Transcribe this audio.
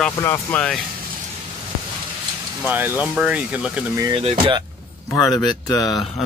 Dropping off my lumber. You can look in the mirror. They've got part of it.